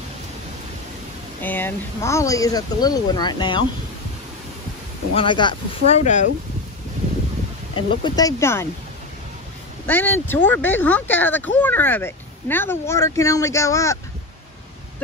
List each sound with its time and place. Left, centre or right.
1.4 s speech: centre
5.1 s speech: centre
7.7 s speech: centre
9.8 s speech: centre